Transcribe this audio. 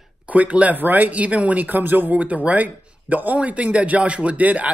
Quick left, right, even when he comes over with the right. The only thing that Joshua did,